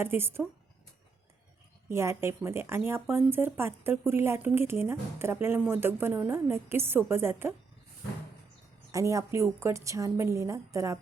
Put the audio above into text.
दिसतो या टाईपमध्ये. आणि आपण जर पातळ पुरी लाटून घेतली ना तर आपल्याला मोदक बनवणं नक्कीच सोपं जातं. आणि आपली उकड छान बनली ना तर.